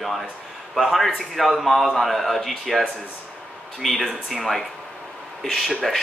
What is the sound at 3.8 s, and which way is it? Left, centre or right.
Speech, centre.